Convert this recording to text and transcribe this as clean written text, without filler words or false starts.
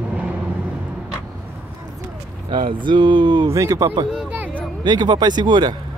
Azul. Azul. Vem que o papai. Vem que o papai segura.